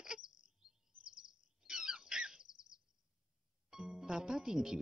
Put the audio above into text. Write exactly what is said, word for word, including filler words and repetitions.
Papa Tinky.